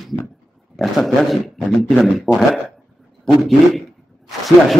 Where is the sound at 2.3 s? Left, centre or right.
Left.